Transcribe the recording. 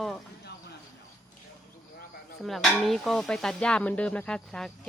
สำหรับวันนี้ก็ไปตัดหญ้าเหมือนเดิมนะคะจาก